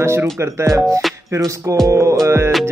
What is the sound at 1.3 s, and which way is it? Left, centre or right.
Speech, right.